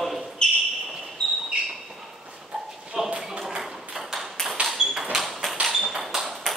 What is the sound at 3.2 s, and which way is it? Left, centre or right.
Ping, centre.